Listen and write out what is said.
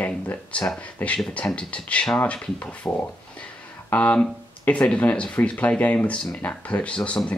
Game that they should have attempted to charge people for. If they'd have done it as a free-to-play game with some in-app purchase or something,